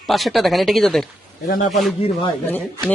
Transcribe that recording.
পাশেরটা দেখেন, এটা কি জাতের? এটা নেপালি গির ভাই, দেখেন।